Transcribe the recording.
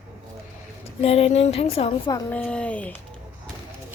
เหลือหน่อยนึงทั้งสองฝั่งเลย